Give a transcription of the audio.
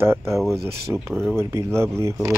Thought that was a super. It would be lovely if it was.